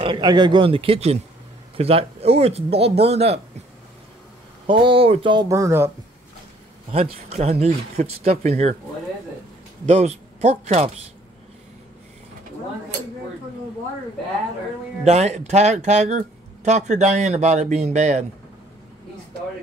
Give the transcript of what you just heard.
I gotta go in the kitchen because oh, it's all burned up. Oh, it's all burned up. I need to put stuff in here. What is it? Those pork chops. The ones that were bad earlier? Tiger, talk to Diane about it being bad. He started.